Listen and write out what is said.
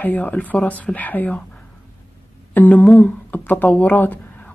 الفرص في الحياة، النمو، التطورات.